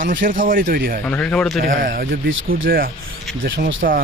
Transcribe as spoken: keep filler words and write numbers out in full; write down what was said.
মানুষের খাবারই তৈরি হয়। মানুষের খাবার তৈরি হয়। হ্যাঁ, ওই যে বিস্কুট, যে যে সমস্ত।